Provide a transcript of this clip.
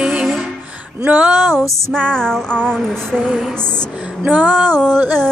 No smile on your face, no love.